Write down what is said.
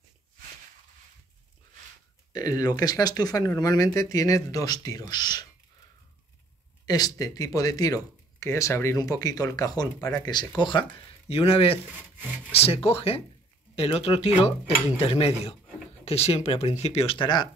Lo que es la estufa normalmente tiene dos tiros. Este tipo de tiro, que es abrir un poquito el cajón para que se coja, y una vez se coge, el otro tiro, el intermedio, que siempre al principio estará.